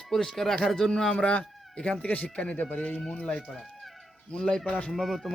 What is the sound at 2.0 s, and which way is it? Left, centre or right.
Speech, left.